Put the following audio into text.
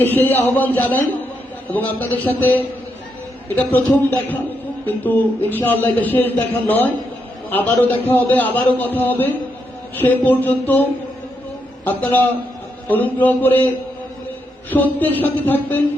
সেই আহ্বান জানাই এবং আপনাদের সাথে এটা প্রথম দেখা, কিন্তু ইনশাআল্লাহ এটা শেষ দেখা নয়, আবারও দেখা হবে, আবারও কথা হবে। সে পর্যন্ত আপনারা অনুগ্রহ করে সত্যের সাথে থাকবেন।